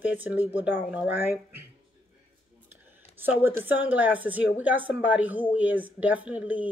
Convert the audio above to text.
Fits and leave what don't, all right? So with the sunglasses here, we got somebody who is definitely